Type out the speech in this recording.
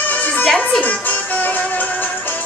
She's dancing.